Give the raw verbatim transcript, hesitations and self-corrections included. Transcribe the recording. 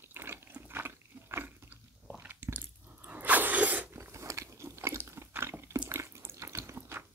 (no speech)